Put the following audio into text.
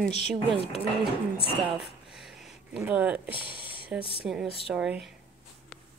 She was bleeding and stuff. But that's the end of the story.